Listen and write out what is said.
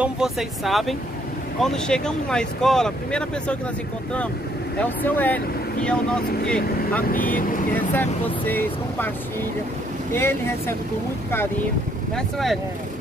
Como vocês sabem, quando chegamos na escola, a primeira pessoa que nós encontramos é o seu Hélio, que é o nosso quê? Amigo, que recebe vocês, compartilha. Ele recebe com muito carinho, né, seu Hélio? É.